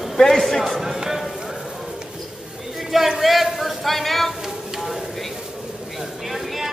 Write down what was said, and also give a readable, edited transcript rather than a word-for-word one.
Basics. Three time red, first time out.